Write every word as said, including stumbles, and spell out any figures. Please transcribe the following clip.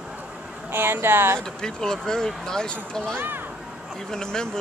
And uh, Yeah, the people are very nice and polite. Even the members.